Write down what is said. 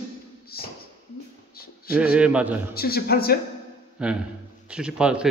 예, 예, 맞아요. 78세? 예, 78세.